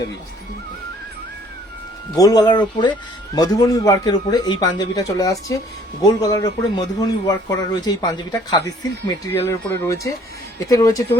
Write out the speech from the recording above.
গোল গলার উপরে মধুবনী ওয়ার্কের উপরে এই পাঞ্জাবিটা চলে আসছে। গোল গলার উপরে মধুবনী ওয়ার্ক করা রয়েছে এই পাঞ্জাবিটা, খাদি সিল্ক মেটেরিয়ালের উপরে রয়েছে। এতে রয়েছে।